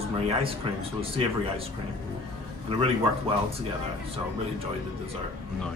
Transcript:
Rosemary ice cream, so it was savory ice cream. And it really worked well together, so I really enjoyed the dessert.